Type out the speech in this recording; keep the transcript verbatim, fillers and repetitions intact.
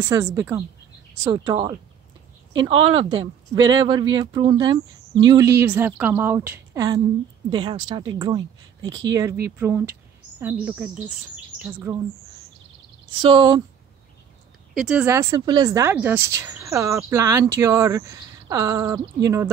This has become so tall. In all of them, wherever we have pruned them, new leaves have come out and they have started growing. Like here we pruned, and look at this, it has grown. So it is as simple as that. Just, uh, plant your, uh, you know, the